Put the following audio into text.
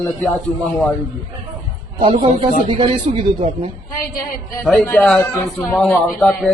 નથી. આ ચોમાસું આવી ગયું. તાલુકા વિકાસ અધિકારીએ શું કીધું હતું આપને? થઈ જાય. થઈ ગયા, ચોમાસું આવતા.